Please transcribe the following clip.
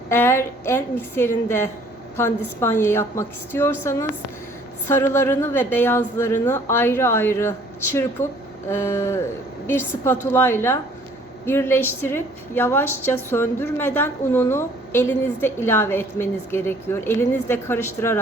Eğer el mikserinde pandispanya yapmak istiyorsanız sarılarını ve beyazlarını ayrı ayrı çırpıp bir spatula ile birleştirip yavaşça söndürmeden ununu elinizde ilave etmeniz gerekiyor. Elinizle karıştırarak.